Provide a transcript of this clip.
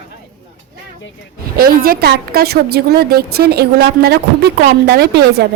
এই যে টাটকা সবজিগুলো দেখছেন, এগুলো আপনারা খুবই কম দামে পেয়ে যাবেন।